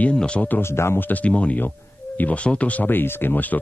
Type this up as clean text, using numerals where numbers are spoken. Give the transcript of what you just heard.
Nosotros damos testimonio, y vosotros sabéis que nuestro